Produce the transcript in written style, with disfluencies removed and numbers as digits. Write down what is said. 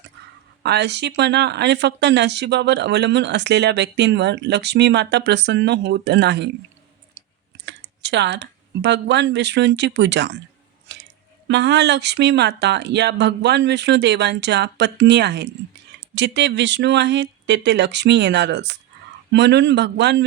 आळशीपणा आणि फक्त नशिबावर अवलंबून असलेल्या व्यक्तींवर लक्ष्मी माता प्रसन्न होत नाही. 4. भगवान विष्णूंची पूजा. महालक्ष्मी माता या भगवान विष्णू देवांच्या पत्नी आहेत. जिथे विष्णू आहेत तेथे लक्ष्मी येणारच. म्हणून भगवान.